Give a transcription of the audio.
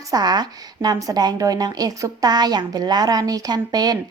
ษา นำแสดงโดยนางเอกซุปตาร์อย่างเบลล่าราณีแคมเปน